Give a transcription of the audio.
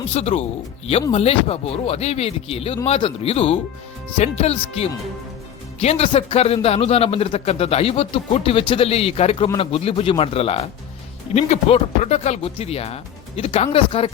ಸಂಸದರು ಎಂ ಮಲ್ಲೇಶ್ ಬಾಬು ಅವರು ಅದೇ ವೇದಿಕೆಯಲ್ಲಿ ಒಂದು ಮಾತಂದ್ರು, ಇದು ಸೆಂಟ್ರಲ್ ಸ್ಕೀಮ್, ಕೇಂದ್ರ ಸರ್ಕಾರದಿಂದ ಅನುದಾನ ಬಂದಿರತಕ್ಕಂಥದ್ದು, 50 ಕೋಟಿ ವೆಚ್ಚದಲ್ಲಿ ಈ ಕಾರ್ಯಕ್ರಮನ ಗುದ್ಲಿ ಪೂಜೆ ಮಾಡಿದ್ರಲ್ಲ, ನಿಮಗೆ ಪ್ರೋಟೋಕಾಲ್ ಗೊತ್ತಿದೆಯಾ? ಇದು ಕಾಂಗ್ರೆಸ್ ಕಾರ್ಯಕ್ರಮ.